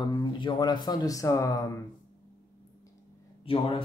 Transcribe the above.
Durant la fin de sa. Durant la